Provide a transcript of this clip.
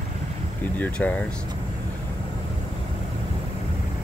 Goodyear tires.